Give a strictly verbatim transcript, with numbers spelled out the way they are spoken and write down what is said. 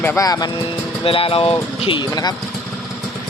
แบบว่ามันเวลาเราขี่มันนะครับ